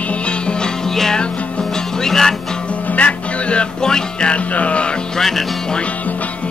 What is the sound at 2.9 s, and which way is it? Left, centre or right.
Music, left.